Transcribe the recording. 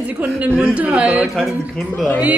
Sekunden im Mund halten. Keine Sekunde.